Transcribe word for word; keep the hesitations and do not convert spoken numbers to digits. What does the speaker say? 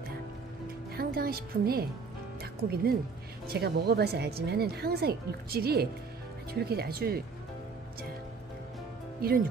한강식품의 닭고기는 제가 먹어봐서 알지만은 항상 육질이 아주 이렇게 아주 자, 이런.